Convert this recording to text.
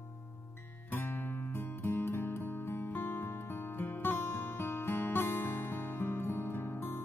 (no speech)